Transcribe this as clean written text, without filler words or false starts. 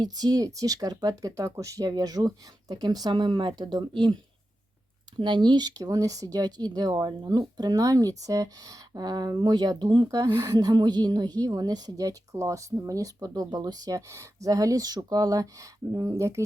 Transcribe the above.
І ці шкарпетки також я в'яжу таким самим методом. І на ніжки вони сидять ідеально. Ну, принаймні, це моя думка, на моїй ногі вони сидять класно. Мені сподобалося. Я взагалі шукала якийсь.